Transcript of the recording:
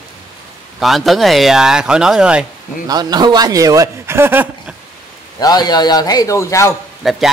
Còn anh Tuấn thì khỏi nói nữa rồi, nói quá nhiều rồi. Rồi giờ thấy tôi sao? Đẹp trai.